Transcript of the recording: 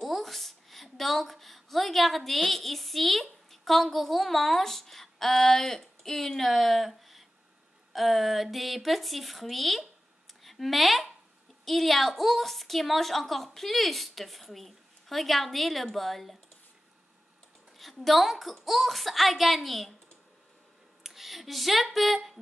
Ours. Donc, regardez ici, kangourou mange des petits fruits, mais il y a ours qui mange encore plus de fruits. Regardez le bol. Donc, ours a gagné. Je peux.